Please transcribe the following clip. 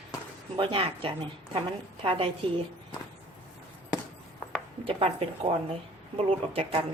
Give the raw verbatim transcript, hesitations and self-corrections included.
บ่ยากจ้ะเนี่ยถ้ามันถ้าได้ที มันจะปั่นเป็นก้อนเลยบ่หลุดออกจากกัน